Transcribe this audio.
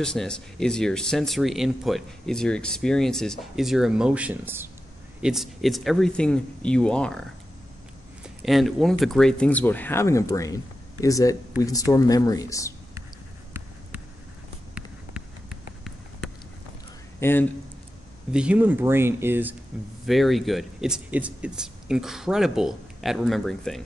Consciousness is your sensory input, is your experiences, is your emotions. It's everything you are. And one of the great things about having a brain is that we can store memories. And the human brain is very good. It's incredible at remembering things.